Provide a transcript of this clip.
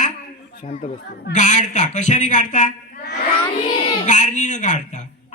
शांत बसतो. गाळता. कशाने गाळता? गारणीनं गाळता.